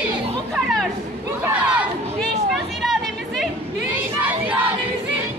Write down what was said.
Bu karar, bu karar değişmez irademizi, değişmez irademizi.